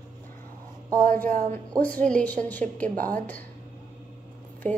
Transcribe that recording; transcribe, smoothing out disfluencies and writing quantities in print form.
और उस रिलेशनशिप के बाद फिर।